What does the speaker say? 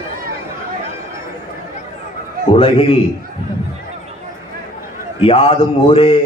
உலகில் யாதும் ஊரே.